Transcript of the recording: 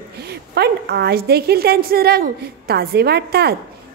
पण आज देखील त्यांचे रंग ताजे वाटतात.